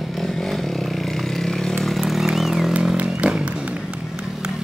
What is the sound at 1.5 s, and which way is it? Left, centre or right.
Chainsaw, centre.